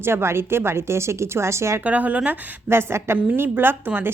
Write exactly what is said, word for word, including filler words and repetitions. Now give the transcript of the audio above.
বাড়িতে বাড়িতে এসে কিছু আর শেয়ার করা হলো না, ব্যাস একটা মিনি ব্লগ তোমাদের।